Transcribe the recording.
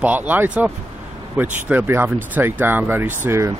Spotlight up, which they'll be having to take down very soon.